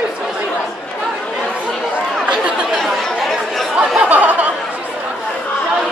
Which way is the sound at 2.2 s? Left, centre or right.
Centre.